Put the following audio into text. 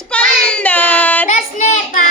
15. 10 ને.